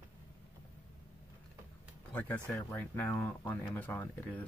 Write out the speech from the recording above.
Like I said, right now on Amazon it is